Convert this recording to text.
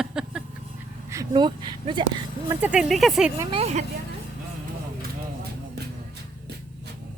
หนูจะมันจะติดลิขสิทธิ์ไหมแม่เดี๋ยวนะ